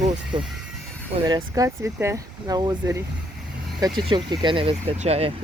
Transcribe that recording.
Просто вон ряска цвіте на озері. Качечок тільки не вистачає.